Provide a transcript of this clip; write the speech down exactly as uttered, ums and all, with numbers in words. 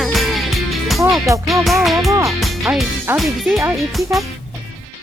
พ่อเกือบเข้าเบ้าแล้วพ่อ เอาอีก เอาอีกสิเอาอีกสิครับ